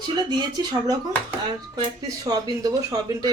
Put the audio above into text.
ছিল দিয়েছি সব রকম, আর কয়েক পিস সয়াবিন দেবো, সয়াবিনটা।